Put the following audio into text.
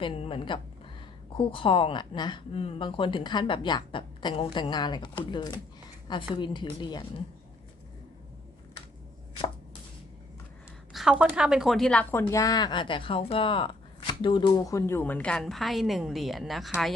เป็นเหมือนกับ คู่ครองอะนะบางคนถึงขั้นแบบอยากแบบแต่งงแต่งงานอะไรกับคุณเลย อัศวินถือเหรียญ เขาค่อนข้างเป็นคนที่รักคนยากอะแต่เขาก็ ดูดูคุณอยู่เหมือนกันไพ่หนึ่งเหรียญนะคะ